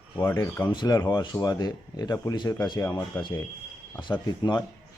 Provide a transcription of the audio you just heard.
ওয়ার্ডের কাউন্সিলর হওয়ার সুবাদে এটা পুলিশের কাছে আমার কাছে আশাতীত নয়।